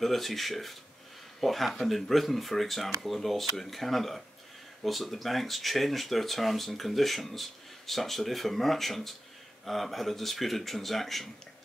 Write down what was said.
Shift. What happened in Britain, for example, and also in Canada, was that the banks changed their terms and conditions such that if a merchant had a disputed transaction,